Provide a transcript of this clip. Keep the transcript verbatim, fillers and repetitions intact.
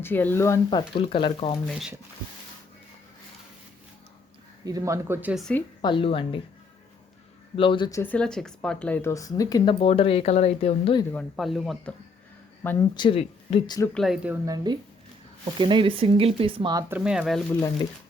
Yellow and purple colour combination. ఇది మనకు వచ్చేసి పళ్ళు అండి. బ్లౌజ్ వచ్చేసి ఇలా చెక్స్ పార్ట్లో అయితే వస్తుంది. కింద బోర్డర్ ఏ కలర్ అయితే ఉందో, ఇదిగోండి, పళ్ళు మొత్తం మంచి రిచ్ లుక్లో అయితే ఉందండి. ఓకేనా? ఇది సింగిల్ పీస్ మాత్రమే అవైలబుల్ అండి.